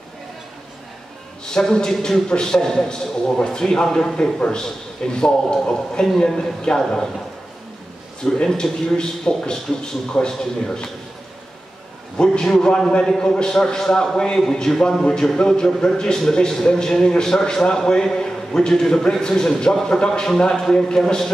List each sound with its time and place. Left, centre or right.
1.4 s a man's voice: centre
8.2 s a man's voice: centre
12.2 s a man's voice: centre
14.1 s a man's voice: left
14.4 s a man's voice: centre